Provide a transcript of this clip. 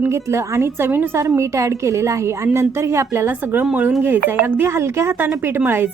घेतलं आणि चवीनुसार मीठ ॲड केलेलं आहे आणि नंतर हे आपल्याला सगळं मळून घ्यायचं आहे. अगदी हलक्या हाताने पीठ मळायचं.